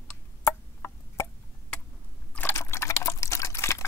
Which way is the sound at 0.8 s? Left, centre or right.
Left.